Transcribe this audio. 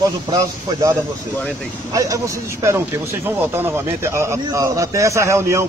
Após o prazo que foi dado a vocês. 45. Aí vocês esperam o quê? Vocês vão voltar novamente até essa reunião?